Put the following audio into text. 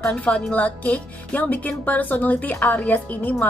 Vanilla cake yang bikin personality Aries ini.